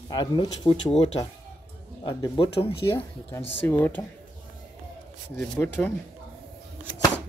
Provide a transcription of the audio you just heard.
I have not put water at the bottom here. You can see water at the bottom.